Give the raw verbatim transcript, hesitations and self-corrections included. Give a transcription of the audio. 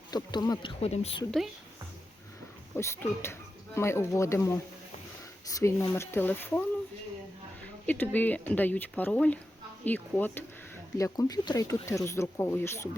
Тобто ми приходимо сюди, ось тут ми вводимо свій номер телефону, і тобі дають пароль і код для комп'ютера, і тут ти роздруковуєш собі.